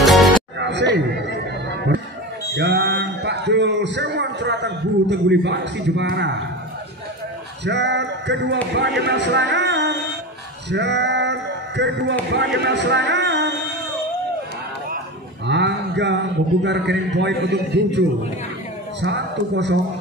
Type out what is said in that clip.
Kasih. Dan Pak Dul Sewan Teratang Bu Tengguli Baksi Jepara. Set kedua bagaimana serangan. Set kedua bagaimana serangan. Angga membuka rekening poin untuk Bucu 1-0.